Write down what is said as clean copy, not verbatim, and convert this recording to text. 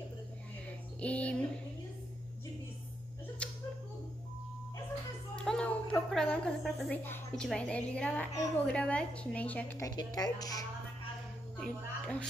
E ou não, procurar alguma coisa pra fazer. Eu tiver ideia de gravar, eu vou gravar aqui, né? Já que tá de tarde.